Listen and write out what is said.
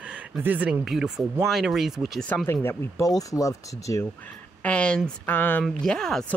Visiting beautiful wineries, which is something that we both love to do. And yeah, so